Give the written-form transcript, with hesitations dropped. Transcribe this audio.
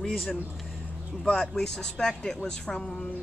Reason, but we suspect it was from